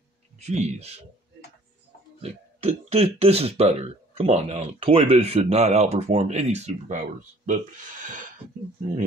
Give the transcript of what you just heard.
Jeez. Like, this is better. Come on now. Toy Biz should not outperform any superpowers. But,